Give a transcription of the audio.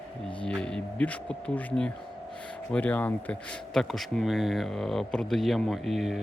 Є і більш потужні варіанти. Також ми продаємо і